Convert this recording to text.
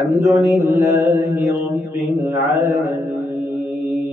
الحمد لله رب العالمين.